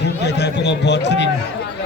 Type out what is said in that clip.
ภูมิใจไทยประกอบพรสนิน